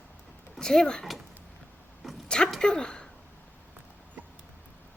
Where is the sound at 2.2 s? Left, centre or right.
Centre.